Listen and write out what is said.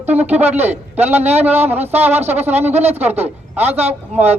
मृत्युमुखी पडले, त्यांना न्याय मिळावा म्हणून 6 वर्षापासून आम्ही गुन्हेच करतोय. आज.